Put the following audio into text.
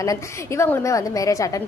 ஆனந்த் இவங்களுமே வந்து marriage attend.